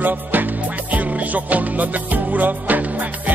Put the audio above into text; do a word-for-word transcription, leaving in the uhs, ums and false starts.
Il riso con la tempura.